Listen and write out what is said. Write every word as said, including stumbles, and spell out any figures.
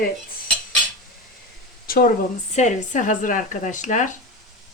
Evet. Çorbamız servise hazır arkadaşlar.